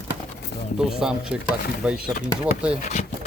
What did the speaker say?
Tu samczyk taki 25 zł.